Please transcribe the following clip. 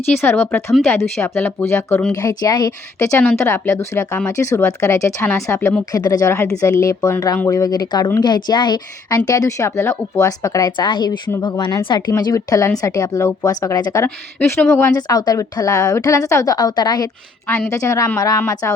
सर्वप्रथम त्या दिवशी आपल्याला पूजा करून घ्यायची आहे. त्याच्यानंतर आपल्या दुसऱ्या कामाची सुरुवात करायची आहे. छान असं आपल्या मुख्य दरवाजावर हळदीचं लेपन, रांगोळी वगैरे काढून घ्यायची आहे आणि त्या दिवशी आपल्याला उपवास पकडायचा आहे विष्णू भगवानांसाठी, म्हणजे विठ्ठलांसाठी आपल्याला उपवास पकडायचा, कारण विष्णू भगवानचाच अवतार विठ्ठलांचाच अवतार आहेत आणि त्याच्या रामाचा.